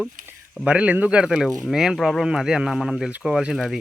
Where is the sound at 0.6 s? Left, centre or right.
Right.